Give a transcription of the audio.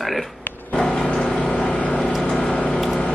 Excited.